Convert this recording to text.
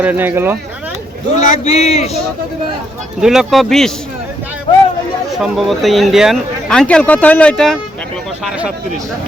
নিয়ে গেল। 2,20,000। 2,20,000, সম্ভবত ইন্ডিয়ান। আঙ্কেল, কত হইলো এটা? 1,37.5।